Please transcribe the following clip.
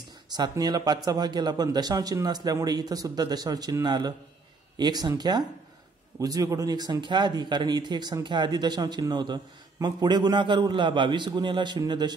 7ने याला 5चा भाग गेला, पण दशांश चिन्ह असल्यामुळे इथं सुद्धा दशांश चिन्ह आलं. एक संख्या उजवीकडून एक संख्या आधी, कारण इथे एक संख्या आधी दशांश चिन्ह होतं. मग पुढे गुणाकार उरला 22 गुणिला 0.